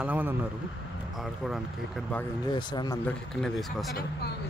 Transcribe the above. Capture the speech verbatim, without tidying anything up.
చాలా మంది ఉన్నారు ఆడుకోవడానికి. ఇక్కడ బాగా ఎంజాయ్ చేస్తారని అందరికి ఇక్కడనే తీసుకొస్తారు.